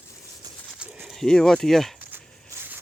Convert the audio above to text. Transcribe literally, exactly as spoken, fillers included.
І от є.